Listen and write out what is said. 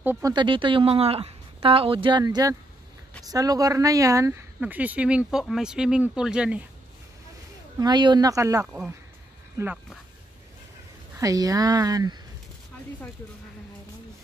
Pupunta dito yung mga tao dyan. Sa lugar na yan, nagsiswimming po. May swimming pool dyan eh. Ngayon nakalock oh. Lock. Ayan.